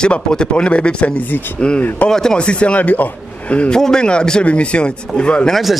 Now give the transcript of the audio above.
Baporte parole nde bayebebisa musique. Or ntango osisi yanga na bi, oh, faut obengaka biso na bémission ti nanga bisa.